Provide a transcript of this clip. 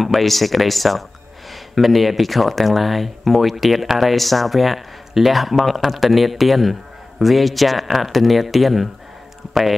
បីសេចក្តីសុខ។ មនាភិក្ខុទាំងឡាយ មួយទៀត អរិយសាវកលះបង់អត្តនាទាន វាចាអត្តនាទាន បែ។